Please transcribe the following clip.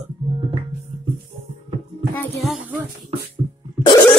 Get out of the way.